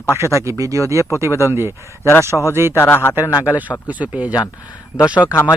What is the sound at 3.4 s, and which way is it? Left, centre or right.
Speech, right.